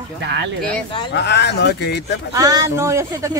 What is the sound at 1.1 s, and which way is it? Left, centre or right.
Speech, left.